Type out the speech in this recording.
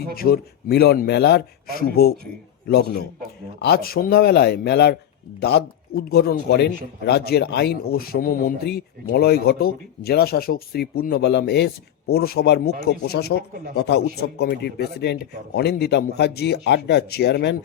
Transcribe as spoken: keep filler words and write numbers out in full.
ঐতিহ্যর মিলন মেলার শুভ লগ্ন। আজ সন্ধ্যাবেলায় মেলার দ্বার উদ্ঘাটন করেন রাজ্যের আইন ও শ্রমমন্ত্রী মলয় ঘটক, জেলাশাসক শ্রী পূর্ণবালাম এস, পৌরসভার মুখ্য প্রশাসক তথা উৎসব কমিটির প্রেসিডেন্ট অনিন্দিতা মুখার্জি, আড্ডার চেয়ারম্যান।